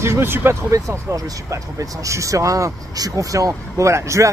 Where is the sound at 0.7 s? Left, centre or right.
Right.